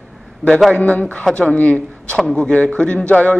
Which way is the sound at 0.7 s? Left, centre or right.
Left.